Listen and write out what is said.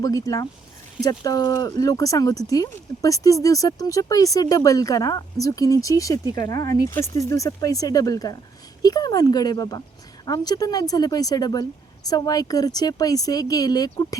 बघितला ज्यात लोक सांगत होती 35 दिवसात तुमचे पैसे डबल करा, झुकिनीची शेती करा आणि 35 दिवसात पैसे डबल करा. ही काय भानगड आहे बाबा? आमचे तर नाहीच झाले पैसे डबल. 1.25 एकरचे पैसे गेले कुठे?